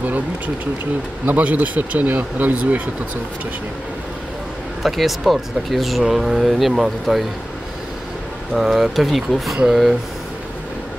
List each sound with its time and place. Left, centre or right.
1.2 s speech: right
4.8 s speech: centre
8.5 s speech: centre